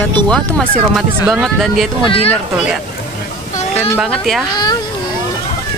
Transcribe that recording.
Tua tuh masih romantis banget dan dia tuh mau dinner tuh, lihat. Keren banget ya.